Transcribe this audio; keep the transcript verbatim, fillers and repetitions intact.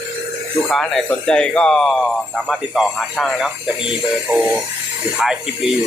ลูกค้าไหนสนใจก็สามารถติดต่อหาช่างเนาะจะมีเบอร์โทรอยู่ท้ายคลิปหรืออยู่